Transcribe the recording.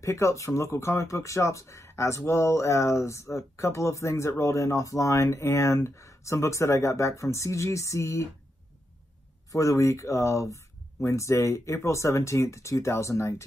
Pickups from local comic book shops, as well as a couple of things that rolled in offline and some books that I got back from CGC for the week of Wednesday, April 17th, 2019.